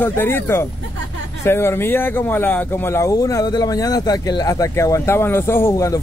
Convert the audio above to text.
Solterito. Se dormía como a la 1, 2 de la mañana hasta que aguantaban los ojos jugando.